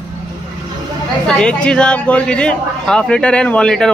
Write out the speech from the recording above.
तो एक चीज़ आप गौर कीजिए, half litre and 1 litre.